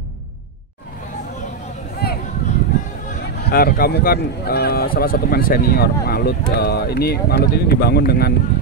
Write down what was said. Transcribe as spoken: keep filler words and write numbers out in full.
Har, kamu kan uh, salah satu pemain senior Malut. Uh, ini Malut ini dibangun dengan